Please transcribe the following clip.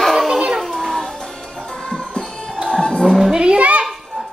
Miriam.